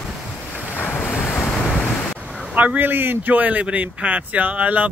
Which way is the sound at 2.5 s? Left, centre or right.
Right.